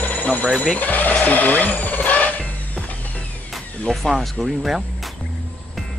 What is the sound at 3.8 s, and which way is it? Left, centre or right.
Speech, centre.